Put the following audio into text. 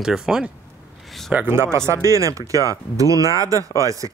Interfone? Só que não dá pra saber, né? Porque, ó, do nada, ó, esse